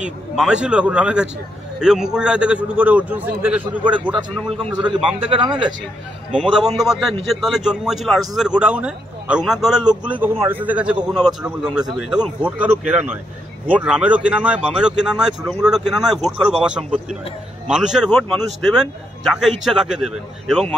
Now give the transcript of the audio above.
বামে ছিল, এখন রামে গেছে। এই যে মুকুল রায় থেকে শুরু করে অর্জুন সিং থেকে শুরু করে গোটা তৃণমূল কংগ্রেস, ওটা কি বাম থেকে রামে গেছে? মমতা বন্দ্যোপাধ্যায় নিজের দলের জন্ম হয়েছিল আরএসএস এর গোডাউনে, আর ওনার দলের লোকগুলোই কখনো আরএসএস এর কাছে, কখনো আবার তৃণমূল কংগ্রেসে বেরিয়েছে। তখন ভোট কারো কেনা নয়, ভোট রামেরও কেনা নয়, বামেরও কেনা নয়, তৃণমূলেরও কেনা নয়, ভোট কারো বাবার সম্পত্তি নয়। মানুষের ভোট মানুষ দেবেন, যাকে ইচ্ছা তাকে দেবেন। এবং